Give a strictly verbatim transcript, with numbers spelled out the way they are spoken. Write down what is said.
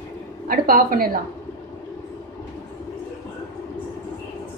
அடுப்பு ஆஃப் பண்ணிடலாம்.